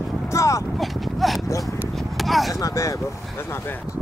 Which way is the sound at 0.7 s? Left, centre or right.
Centre.